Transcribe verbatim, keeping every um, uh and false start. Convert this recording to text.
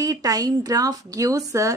Time graph gives.